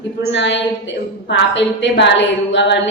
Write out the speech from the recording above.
ఇప్పుడు నా పాప వెళ్తే బాగాలేదు అవన్నీ.